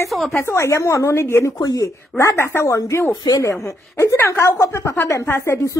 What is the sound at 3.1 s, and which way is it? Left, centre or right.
Speech, left.